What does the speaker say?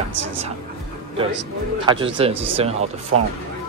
养殖场，对，它就是真的是生蚝的 farm。